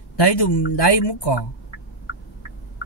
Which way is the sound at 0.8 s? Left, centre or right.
Left.